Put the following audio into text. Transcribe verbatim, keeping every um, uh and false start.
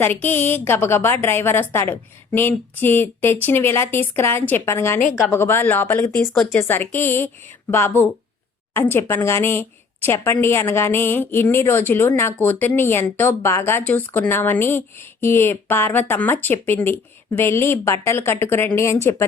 సరికి గబగబా డ్రైవర్ వస్తాడు. నేను తెచ్చినవి ఎలా తీసుకురా అని చెప్పాను కానీ గబగబా లోపలికి తీసుకొచ్చేసరికి బాబు అని చెప్పాను కానీ చెప్పండి అనగానే, ఇన్ని రోజులు నా కూతుర్ని ఎంతో బాగా చూసుకున్నామని ఈ పార్వతమ్మ చెప్పింది, వెళ్ళి బట్టలు కట్టుకురండి అని చెప్పాను.